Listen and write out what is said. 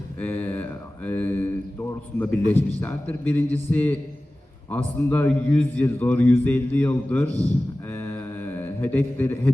Doğrultusunda birleşmişlerdir. Birincisi aslında 100 yıldır, 150 yıldır hedefleri.